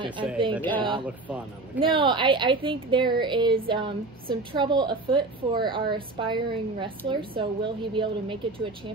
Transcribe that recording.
I think that did not look fun on the No, I think there is some trouble afoot for our aspiring wrestler. So will he be able to make it to a